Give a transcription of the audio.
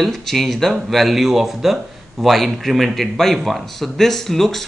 Change the value of the y, incremented by 1. So this looks